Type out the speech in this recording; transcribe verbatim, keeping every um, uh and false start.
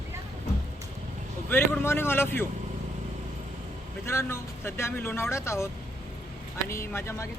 Very good morning all of you. मित्रांनो, सध्या आम्ही लोणावळ्यात आहोत आणि माझ्या मागे.